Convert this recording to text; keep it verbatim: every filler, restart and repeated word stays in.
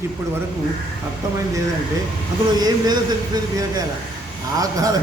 ఇప్పటి వరకు అర్థమైంది ఏంటంటే అందులో ఏం లేదో తెలిసిపోయింది బీరకాయల ఆకారం.